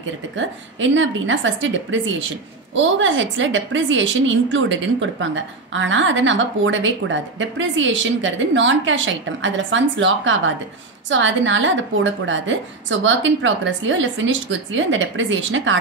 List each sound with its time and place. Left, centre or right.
0.4 s a woman's voice: right